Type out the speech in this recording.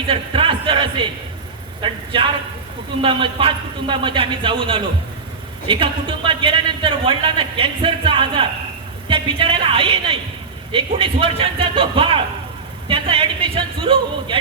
जर त्रास जर असेल, कारण चार कुटुंबामध्ये, पाच कुटुंबामध्ये आम्ही जाऊन आलो. एका कुटुंबात गेल्यानंतर वडिलांना कॅन्सरचा आजार, त्या बिचाऱ्याला आई नाही, 19 वर्षांचा तो बाळ, त्याचा ॲडमिशन सुरू.